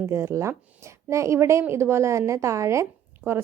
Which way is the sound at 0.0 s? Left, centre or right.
Right.